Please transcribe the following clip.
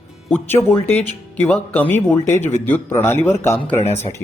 उच्च व्होल्टेज किंवा कमी व्होल्टेज विद्युत प्रणालीवर काम करण्यासाठी.